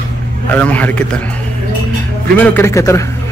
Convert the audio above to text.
A ver, vamos a ver qué tal. Primero querés catar.